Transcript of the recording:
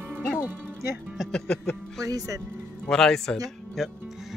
Yeah. Cool. Yeah. What he said. What I said. Yeah. Yep.